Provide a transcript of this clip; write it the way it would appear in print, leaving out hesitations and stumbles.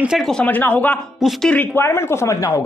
Mindset को समझना होगा, उसकी रिक्वायरमेंट को समझना होगा।